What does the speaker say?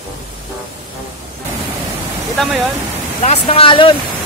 Kita mo yon? Lakas ng alon.